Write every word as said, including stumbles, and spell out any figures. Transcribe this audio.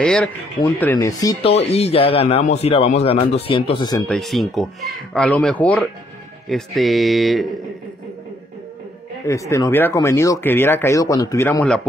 Un trenecito y ya ganamos. Mira, vamos ganando ciento sesenta y cinco. A lo mejor, este, este, nos hubiera convenido que hubiera caído cuando tuviéramos la